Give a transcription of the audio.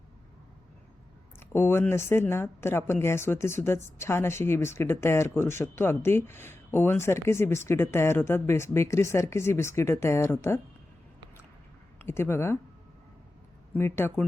Oven नसेल ना तर आपण गॅसवरती सुद्धा छान अशी ही बिस्किटं तयार करू शकतो. अगदी ओव्हनसारखीच ही बिस्किटं तयार होतात, बेकरीसारखीच ही बिस्किटं तयार होतात. इथे बघा, मीठ टाकून.